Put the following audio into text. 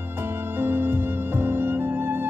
(no speech)